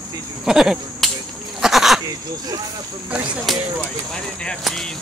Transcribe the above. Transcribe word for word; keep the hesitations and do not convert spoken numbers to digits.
Is you'll sign up for Medicare. If I didn't have jeans.